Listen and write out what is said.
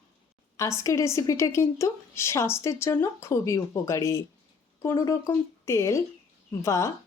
আজকের রেসিপিটা কিন্তু স্বাস্থ্যের জন্য খুবই উপকারী। কোনো রকম তেল বা